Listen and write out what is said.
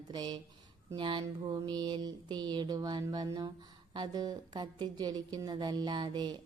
ഞാൻ ഭൂമിയിൽ തീയിടുവാൻ വന്നു, അത് കത്തിജ്വലിക്കുന്നതല്ലാതെ.